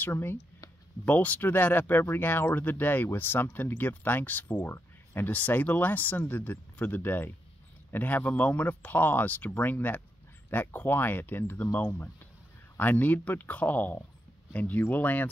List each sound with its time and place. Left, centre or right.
0.0 s speech: left